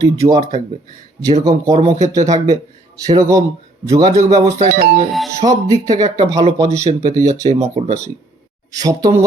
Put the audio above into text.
জোয়ার থাকবে। যেরকম কর্মক্ষেত্রে থাকবে, সেরকম যোগাযোগ ব্যবস্থায় থাকবে, সব দিক থেকে একটা ভালো পজিশন পেতে যাচ্ছে এই মকর রাশি। সপ্তম।